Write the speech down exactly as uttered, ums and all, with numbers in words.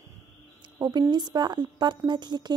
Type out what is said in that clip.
وبالنسبة للبارتمات اللي كاين.